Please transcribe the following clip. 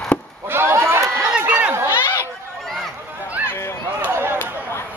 Watch out, watch out! Come on, get him!